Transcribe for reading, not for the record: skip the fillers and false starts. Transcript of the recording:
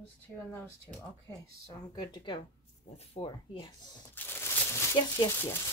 Those two and those two. Okay, so I'm good to go with four. Yes. Yes, yes, yes.